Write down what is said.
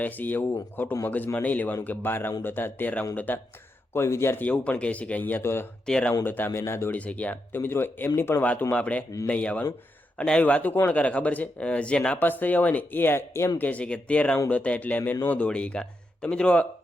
એવું ખોટું મગજમાં નહીં લેવાનું કે 12 રાઉન્ડ હતા, 13 રાઉન્ડ હતા. કોઈ વિદ્યાર્થી એવું પણ કહે છે કે અહીંયા તો 13 રાઉન્ડ હતા, અમે ના દોડી શક્યા. તો મિત્રો, એમની પણ વાતોમાં આપણે નહીં આવવાનું. અને આવી વાતો કોણ કરે ખબર છે? જે નાપાસ થયા હોય ને એ એમ કહે છે કે 13 રાઉન્ડ હતા એટલે અમે ન દોડી શક્યા. તો મિત્રો.